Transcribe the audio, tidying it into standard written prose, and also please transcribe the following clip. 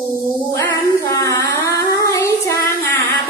An thoái trang.